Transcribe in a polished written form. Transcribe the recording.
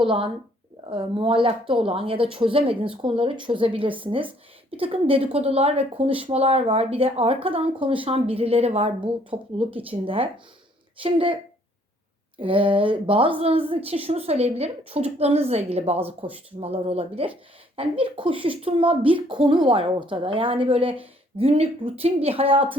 Olan, muallakta olan ya da çözemediğiniz konuları çözebilirsiniz. Bir takım dedikodular ve konuşmalar var. Bir de arkadan konuşan birileri var bu topluluk içinde. Şimdi bazılarınız için şunu söyleyebilirim. Çocuklarınızla ilgili bazı koşturmalar olabilir. Yani bir koşuşturma, bir konu var ortada. Yani böyle günlük rutin bir hayatın.